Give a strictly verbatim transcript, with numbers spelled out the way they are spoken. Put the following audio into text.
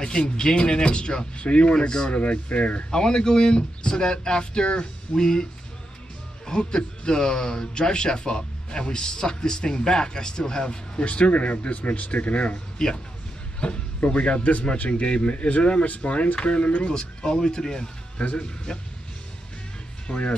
I can gain an extra. So you want to go to like there. I want to go in so that after we hook the, the drive shaft up and we suck this thing back, I still have... We're still going to have this much sticking out. Yeah. But we got this much engagement. Is there that much splines clear in the middle? It goes all the way to the end. Does it? Yep. Oh yeah.